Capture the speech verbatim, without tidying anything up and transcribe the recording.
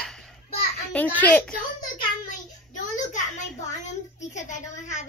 But um, guys, And kick. Don't look at my don't look at my bottoms because I don't have.